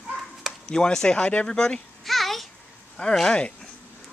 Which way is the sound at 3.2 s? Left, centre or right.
Left.